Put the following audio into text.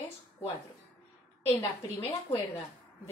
4. En la primera cuerda